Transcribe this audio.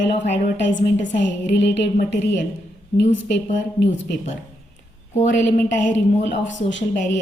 Of ॲडव्हर्टाइजमेंटच आहे related material, newspaper, newspaper. Core element आहे removal of social barrier.